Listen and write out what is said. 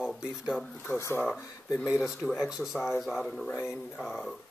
Beefed up because they made us do exercise out in the rain.